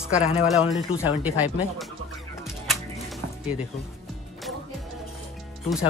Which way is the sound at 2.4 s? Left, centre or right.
Centre.